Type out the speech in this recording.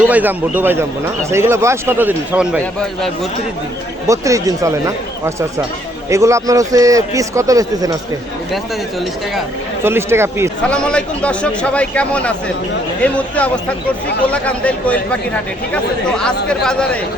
Dubai jumbo, Dubai jumbo না? আচ্ছা, এগুলো বয়স কতদিন সাবান ভাই? বয়স ভাই 32 দিন। 32 দিন চলে না? আচ্ছা আচ্ছা, এগুলো আপনার হচ্ছে পিস কত বেচতেছেন আজকে? ব্যস্ত আছে 40 টাকা। 40 টাকা পিস। সালাম আলাইকুম দর্শক, সবাই কেমন আছেন? এই মুহূর্তে অবস্থান করছি গোলাকান্দাইল কোয়েল পাখির হাটে, ঠিক আছে? তো আজকের বাজারে